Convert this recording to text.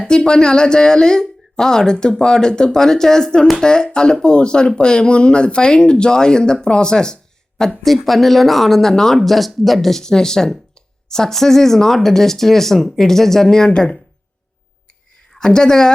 ప్రతి పని ఎలా చేయాలి? ఆడుతూ పాడుతూ పని చేస్తుంటే అలుపు సలుపు ఏమున్నది. Find joy in the process. ప్రతి పనిలోనూ ఆనందం, not just the destination. Success is not the destination, it is a journey అంటాడు. అంచేతగా.